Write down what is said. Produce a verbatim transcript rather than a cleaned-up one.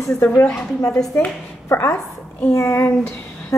This is the real happy Mother's Day for us, and